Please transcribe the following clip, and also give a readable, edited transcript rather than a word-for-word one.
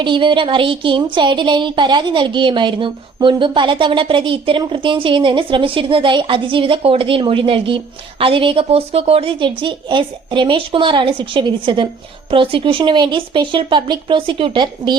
ഈ വിവരം അറിയിക്കുകയും ചൈൽഡ് ലൈനിൽ പരാതി നൽകുകയുമായിരുന്നു. മുൻപും പലതവണ പ്രതി ഇത്തരം കൃത്യം ചെയ്യുന്നതിന് ശ്രമിച്ചിരുന്നതായി അതിജീവിത കോടതിയിൽ മൊഴി നൽകി. അതിവേഗ പോസ്കോ കോടതി ജഡ്ജി S Ramesh കുമാറാണ് ശിക്ഷ വിധിച്ചത്. പ്രോസിക്യൂഷനു വേണ്ടി special public prosecutor B.